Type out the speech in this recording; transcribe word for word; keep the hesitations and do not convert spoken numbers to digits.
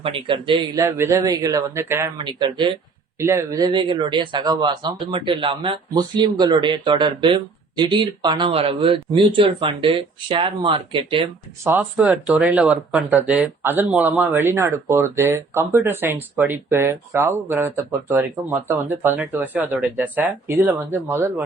பண்ணிக்கிறது, இல்ல விதவைகளை வந்து கல்யாணம் பண்ணிக்கிறது, இல்ல விதவைகளுடைய சகவாசம், அது மட்டும் இல்லாம முஸ்லிம்களுடைய தொடர்பு, திடீர் பண வரவு, mutual fund, share market, software துறையில ஒர்க் பண்றது, அதன் மூலமா வெளிநாடு போறது, கம்ப்யூட்டர் சயின்ஸ் படிப்பு. ராகு கிரகத்தை பொறுத்த வரைக்கும் மொத்தம் வந்து பதினெட்டு வருஷம் அதோட தசை. இதுல வந்து முதல்.